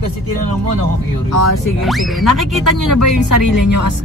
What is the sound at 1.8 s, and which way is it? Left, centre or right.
Speech, centre.